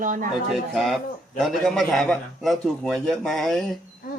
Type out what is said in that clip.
โอเคครับ ตอนนี้ก็มาถามว่าเราถูกหวยเยอะไหม